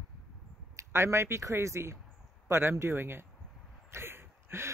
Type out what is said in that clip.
I might be crazy, but I'm doing it.